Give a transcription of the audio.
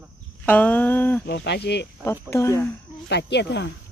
Ờ. Bộ phải gì? Bỏ tôi. Bà chết thôi.